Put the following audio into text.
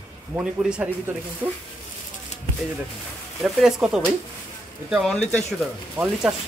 মণিপুরি শাড়ির ভিতরে কিন্তু এই যে দেখেন, এটা প্রাইস কত ভাই? এটা অনলি 400 টাকা। অনলি 400।